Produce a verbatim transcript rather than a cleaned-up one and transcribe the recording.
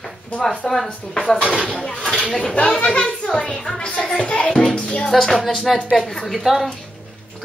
Давай, вставай на стул, показывай. И на гитару. Una canzone, posso cantare anch'io. Сашка начинает в пятницу гитару.